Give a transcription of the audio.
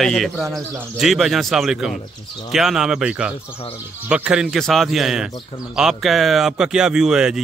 जी भाईजान, अस्सलाम वालेकुम। क्या नाम है भाई का? भक्कर इनके साथ ही आए हैं। आपका क्या व्यू है जी?